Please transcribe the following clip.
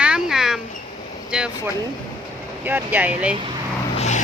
ามงาม เจอฝน ยอดใหญ่เลย